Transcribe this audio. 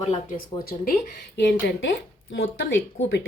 Overlock చేసుకోవచ్చండి. ఏంటంటే మొత్తం ఎక్కువ.